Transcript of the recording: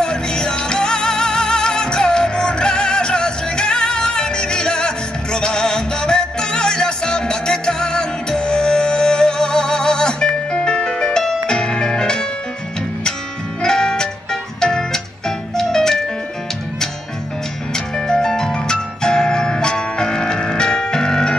Olvidado como un rayo has llegado a mi vida, robándome todo y la samba que canto.